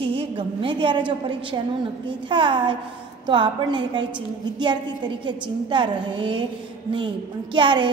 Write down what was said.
ગમે ત્યારે જો પરીક્ષાનું નક્કી થાય તો આપણને કાંઈ વિદ્યાર્થી તરીકે ચિંતા રહે નહીં. પણ ક્યારે?